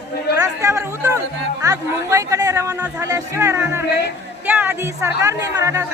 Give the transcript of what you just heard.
रस्त्यावर उतरून आज मुंबईकडे रवाना झाल्याशिवाय राहणार नाही. त्याआधी सरकारने मराठा.